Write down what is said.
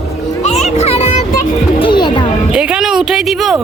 এখানে উঠাই দিব।